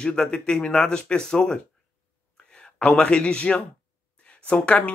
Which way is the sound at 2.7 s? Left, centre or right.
Left.